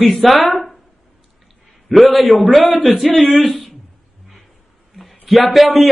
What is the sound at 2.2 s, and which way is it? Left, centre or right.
Speech, right.